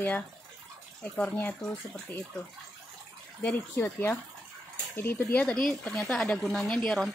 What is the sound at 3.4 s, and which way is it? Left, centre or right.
Speech, left.